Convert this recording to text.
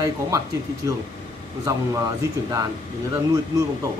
Có mặt trên thị trường dòng di chuyển đàn để người ta nuôi nuôi bằng tổ.